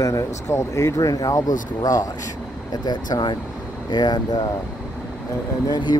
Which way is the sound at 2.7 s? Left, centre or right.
Left.